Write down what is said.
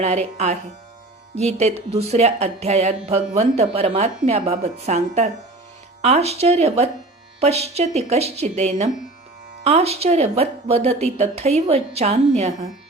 आहे. गीतेत दुसऱ्या अध्यायात भगवंत परमात्म्याबाबत सांगतात, आश्चर्यवत पश्यति कश्चिदेनम आश्चर्यवत वदति तथैव चान्यः.